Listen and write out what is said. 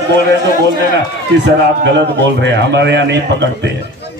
बोल रहे हैं तो बोल देना कि सर आप गलत बोल रहे हैं, हमारे यहाँ नहीं पकड़ते हैं।